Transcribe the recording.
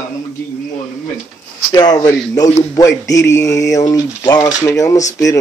I'm gonna give you more in a minute. You already know your boy Diddy in here on these bars, nigga. I'ma spit.